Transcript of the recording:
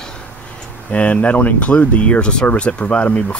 And that don't include the years of service that provided me before.